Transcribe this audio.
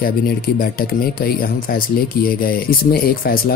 Cabinet की बैठक में कई अहम फैसले किए गए। इसमें एक फैसला।